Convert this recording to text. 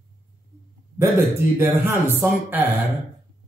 Det betyder han som är.